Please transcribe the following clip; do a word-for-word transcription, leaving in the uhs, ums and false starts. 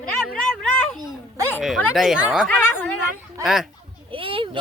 ได้ได้ได้ เออได้เหรอ อ่ะ